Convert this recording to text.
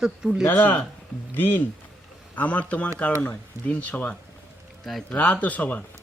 তো তুলেছি। দাদা, দিন আমার তোমার কারণ নয়, দিন সবার, তাই তো। রাতও সবার।